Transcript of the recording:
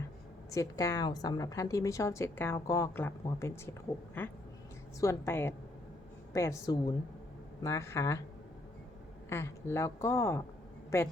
79สำหรับท่านที่ไม่ชอบ 79 ก็กลับหัวเป็น 76 นะ ส่วน 8 80 นะคะ อ่ะ แล้วก็